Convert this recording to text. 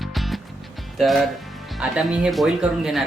तर आता मी हे बॉईल करून घेणार.